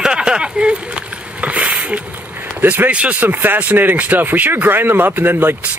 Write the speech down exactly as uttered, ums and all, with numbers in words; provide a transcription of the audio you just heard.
This makes for some fascinating stuff. We should grind them up and then, like,